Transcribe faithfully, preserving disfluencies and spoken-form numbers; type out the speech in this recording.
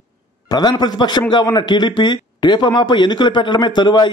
ప్రధాన ప్రతిపక్షంగా ఉన్న టీడీపీ రేపమాప ఎన్నికలు పెట్టడమే తరువాయి.